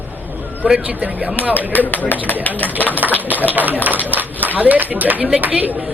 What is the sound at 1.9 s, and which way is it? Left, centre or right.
Speech, left.